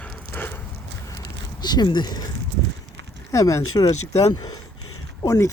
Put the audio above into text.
Şimdi hemen şuracıktan 12.